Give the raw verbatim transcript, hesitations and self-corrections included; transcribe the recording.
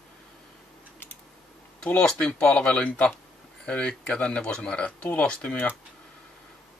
Tulostinpalvelinta, eli tänne voisi määrätä tulostimia.